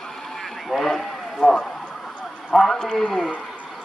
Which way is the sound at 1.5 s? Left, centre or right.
Centre.